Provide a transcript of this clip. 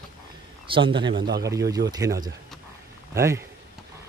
सन्तानेभन्दा अगाडि यो थिएन हजुर है।